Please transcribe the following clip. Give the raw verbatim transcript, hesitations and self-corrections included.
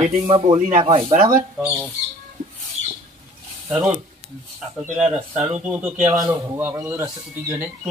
મીટિંગમાં બોલી નાખવાય, બરાબર? તરુણ, આપણે પેલા રસ્તાનું તું તો કહેવાનો. હું આપણે બધો રસ્તો તૂટી ગયો ને.